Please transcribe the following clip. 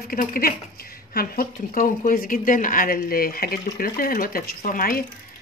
كده وكده هنحط مكون كويس جدا على الحاجات دي كلها، دلوقتي هتشوفوها معايا.